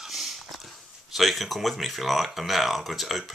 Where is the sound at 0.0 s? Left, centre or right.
Centre.